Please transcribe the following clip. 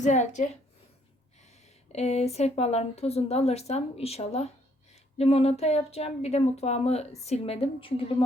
Güzelce sehpalarımın tozunu da alırsam inşallah limonata yapacağım. Bir de mutfağımı silmedim. Çünkü.